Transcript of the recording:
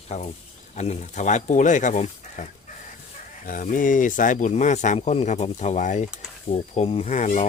ครับผมอันหนึ่งถวายปูเลยครับผมครับ มีสายบุญมา3คนครับผมถวายปู่พรม500